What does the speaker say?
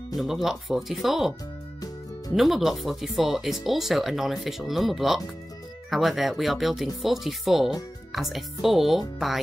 Numberblock 44. Numberblock 44 is also a non-official number block. However, we are building 44 as a 4 by